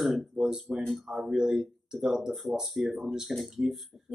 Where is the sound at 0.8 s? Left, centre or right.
Centre.